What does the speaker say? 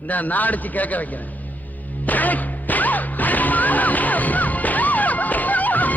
இந்த நான் அடிச்சு கேட்க வைக்கிறேன்.